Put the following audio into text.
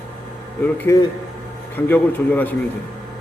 이렇게 간격을 조절하시면 돼요.